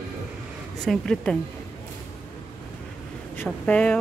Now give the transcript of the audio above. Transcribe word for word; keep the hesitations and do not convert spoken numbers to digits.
Sempre tem. Chapéu.